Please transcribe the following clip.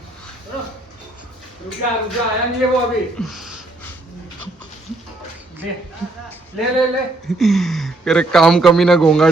रुक जा, रुक जा, आया नहीं है वो अभी. ले ले ले ले. अरे, काम कमी ना गोंगाट.